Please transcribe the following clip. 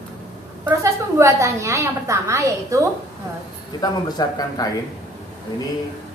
Proses pembuatannya yang pertama yaitu kita mempersiapkan kain. Ini.